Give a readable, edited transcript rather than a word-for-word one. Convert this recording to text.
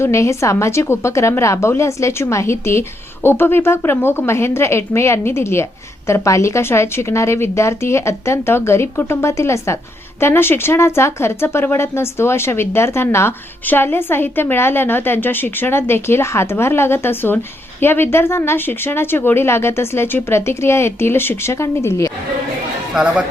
हे सामाजिक उपक्रम राबवले असल्याची माहिती उपविभाग प्रमुख महेंद्र एटमे यांनी दिली आहे. तर पालिका शाळेत शिकणारे विद्यार्थी हे अत्यंत गरीब कुटुंबातील असतात. त्यांना शिक्षणाचा खर्च परवडत नसतो. अशा विद्यार्थ्यांना शालेय साहित्य मिळाल्यानं त्यांच्या शिक्षणात देखील हातभार लागत असून या विद्यार्थ्यांना शिक्षणाची गोडी लागत असल्याची प्रतिक्रिया येथील शिक्षकांनी दिली आहे. सालाबाद.